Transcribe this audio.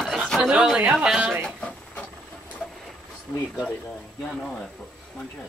I normally have actually. We've got it there. Yeah, I know that, but mind you.